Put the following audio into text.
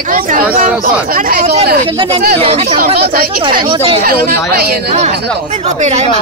工程太多了，这种工程一看你看他妈碍眼人都看得懂。变乌白来嘛。